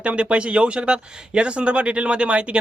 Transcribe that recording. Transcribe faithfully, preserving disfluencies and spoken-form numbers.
खात्यामध्ये पैसे येऊ शकतात, याच्या संदर्भात डिटेलमध्ये माहिती.